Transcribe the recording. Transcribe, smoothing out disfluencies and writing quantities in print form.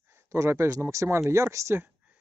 Тоже, опять же, на максимальной яркости.